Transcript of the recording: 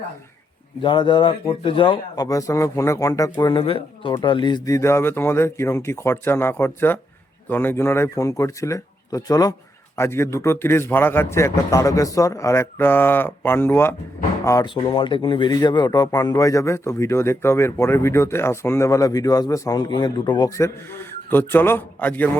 যারা যারা করতে যাও পাপার সঙ্গে ফোনে কন্ট্যাক্ট করে নেবে, তো ওটা লিস্ট দিয়ে দেওয়া হবে তোমাদের কীরকম কী খরচা না খরচা। তো অনেকজনেরাই ফোন করছিলে। তো চলো, আজকে 2:30 ভাড়া খাচ্ছে, একটা তারকেশ্বর আর একটা পান্ডুয়া, আর 16 মালটা এখনই বেরিয়ে যাবে, ওটাও পান্ডুয়ায় যাবে। তো ভিডিও দেখতে হবে এর পরের ভিডিওতে, আর সন্ধ্যেবেলা ভিডিও আসবে সাউন্ড কিংয়ের দুটো বক্সের। তো চলো আজকের।